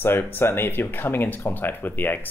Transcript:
So certainly if you're coming into contact with the eggs,